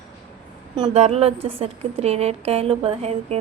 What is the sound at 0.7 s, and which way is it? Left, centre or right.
A woman's voice, right.